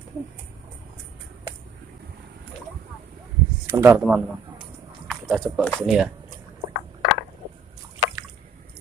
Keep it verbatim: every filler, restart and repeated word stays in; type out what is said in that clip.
Sebentar teman-teman, kita coba ke sini ya.